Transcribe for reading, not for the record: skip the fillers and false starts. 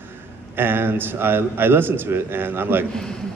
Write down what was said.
And I listened to it and I'm like,